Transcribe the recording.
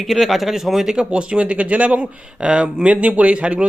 বিকেলের কাছাকাছি সময় থেকে পশ্চিমের দিকে জেলা এবং মেদিনীপুর এই সাইডগুলো।